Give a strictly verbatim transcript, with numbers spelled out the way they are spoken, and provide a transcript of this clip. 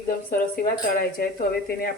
એકદમ સરસ એવા તળાઈ જાય તો હવે તેને.